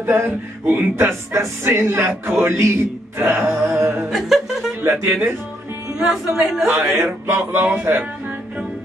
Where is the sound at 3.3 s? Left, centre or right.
Right.